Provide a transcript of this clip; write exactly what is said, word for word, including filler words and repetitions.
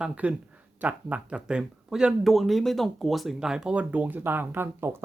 ตั้งขึ้น จัดหนักจัดเต็ม เพราะฉะนั้นดวงนี้ไม่ต้องกลัวสิ่งใด เพราะว่าดวงชะตาของท่านตก